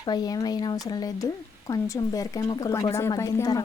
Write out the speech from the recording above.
ఏం వేయనవసరం లేదు. కొంచెం బీరకాయ ముక్కలు కూడా మగ్గిన తర్వాత.